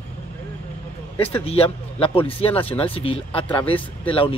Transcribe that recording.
Este día, la Policía Nacional Civil, a través de la Unidad